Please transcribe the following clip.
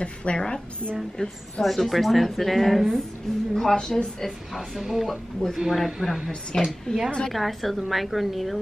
Flare-ups. Yeah, it's so super sensitive. As cautious as possible with what I put on her skin. Yeah. So guys, so the microneedling.